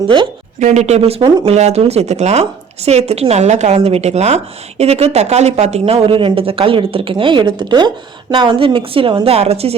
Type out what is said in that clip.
வந்து 2 table spoon மிளகாத்தூள் சேர்த்துக்கலாம். சேர்த்துட்டு நல்லா கலந்து விட்டுக்கலாம். இதுக்கு தக்காளி பார்த்திங்கன்னா ஒரு 2 தக்காளி எடுத்துருக்கேங்க. எடுத்துட்டு நான் வந்து மிக்சியில் வந்து அரைச்சி.